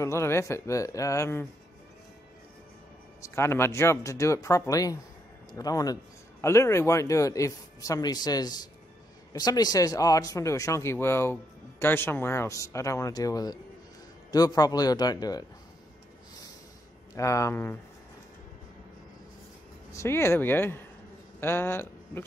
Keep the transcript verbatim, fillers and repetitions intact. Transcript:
A lot of effort, but um, it's kind of my job to do it properly. I don't want to. I literally won't do it if somebody says, if somebody says, "Oh, I just want to do a shonky." Well, go somewhere else. I don't want to deal with it. Do it properly or don't do it. Um. So yeah, there we go. Uh, looks.